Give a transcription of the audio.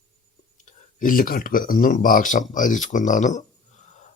ఇల్లు కట్టుకున్నాను, బాగా సంపాదించుకున్నాను.